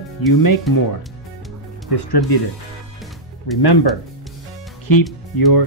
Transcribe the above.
You make more. Distribute it. Remember, keep your